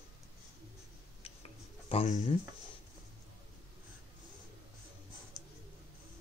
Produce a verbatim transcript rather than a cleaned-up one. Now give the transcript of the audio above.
Bang.